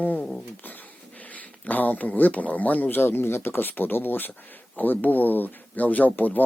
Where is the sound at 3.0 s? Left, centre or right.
Left.